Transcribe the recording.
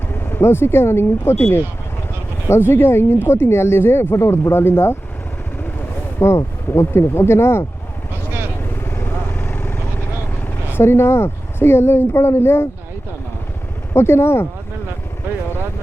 ಲಸಿಕೆ ನಾನು ಹಿಂಗೆ ನಿಂತ್ಕೋತೀನಿ, ಲಸಿಕೆ ಹಿಂಗೆ ನಿಂತ್ಕೋತೀನಿ ಅಲ್ಲಿ. ಫೋಟೋ ಹೊಡೆದ್ಬಿಡು ಅಲ್ಲಿಂದ. ಹಾಂ, ಹೋಗ್ತೀನಿ, ಓಕೆನಾ? ಸರಿನಾ? ಸಿಗ, ಎಲ್ಲ ನಿಂತ್ಕೊಳ್ಳೋಣ ಇಲ್ಲಿ, ಓಕೆನಾ?